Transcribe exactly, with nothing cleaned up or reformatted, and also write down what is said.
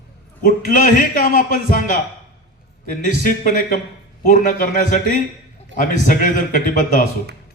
कुठलंही काम आपण सांगा, ते निश्चितपणे कम- पूर्ण करण्यासाठी आम्ही सगळेजण कटिबद्ध असू.